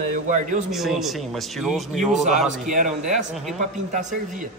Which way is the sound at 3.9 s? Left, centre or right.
Right.